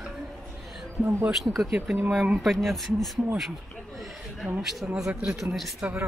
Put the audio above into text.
На башню, как я понимаю, мы подняться не сможем, потому что она закрыта на реставрацию.